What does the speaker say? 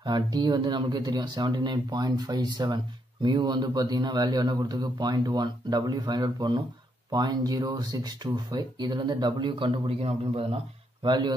D வந்து நமக்கே தெரியும் 79.57. மியூ வந்து பார்த்தீங்கன்னா வேல்யூ என்ன கொடுத்துருக்கு? 0.1. W find out பண்ணணும், 0.0625. இதுலேருந்து டபிள்யூ கண்டுபிடிக்கணும் அப்படின்னு பார்த்தீங்கன்னா வேல்யூ.